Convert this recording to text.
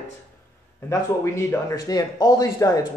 And that's what we need to understand. All these diets